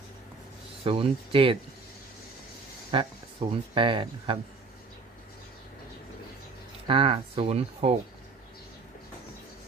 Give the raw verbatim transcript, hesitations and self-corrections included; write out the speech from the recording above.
ศูนย์เจ็ด และศูนย์แปดครับ ห้าศูนย์หก